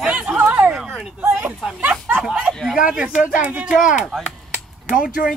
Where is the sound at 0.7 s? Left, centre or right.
Centre.